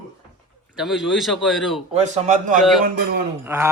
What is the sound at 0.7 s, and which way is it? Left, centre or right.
Speech, centre.